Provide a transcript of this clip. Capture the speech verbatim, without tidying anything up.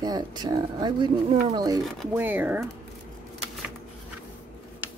That uh, I wouldn't normally wear.